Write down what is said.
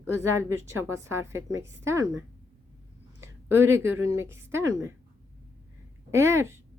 Özel bir çaba sarf etmek ister mi? Öyle görünmek ister mi? Eğer